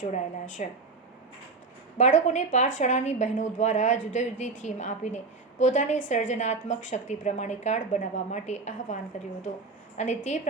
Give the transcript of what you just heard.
જોડાયેલા છે. બાળકોને પાઠશાળાની બહેનો દ્વારા જુદી જુદી થીમ આપીને પોતાની સર્જનાત્મક શક્તિ પ્રમાણે કાર્ડ બનાવવા માટે આહવાન કર્યું હતું અને તે.